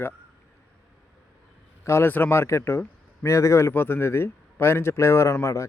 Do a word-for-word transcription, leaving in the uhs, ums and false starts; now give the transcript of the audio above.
Kaleshwaram market మీదుగా వెళ్ళిపోతుంది ఇది. పైనుంచి ఫ్లైఓవర్ అనమాట.